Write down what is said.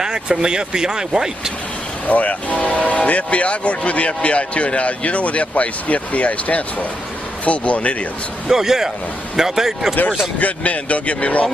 Back from the FBI wiped. Oh, yeah. The FBI, I've worked with the FBI too. Now, you know what the FBI stands for? Full-blown idiots. Oh, yeah. Now, they, of course, There's some good men, don't get me wrong.